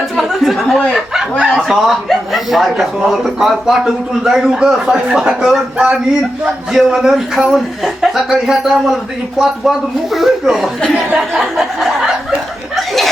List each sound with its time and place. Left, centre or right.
0.2 s speech: centre
10.8 s speech: centre
11.3 s a sound: centre
12.7 s chuckle: centre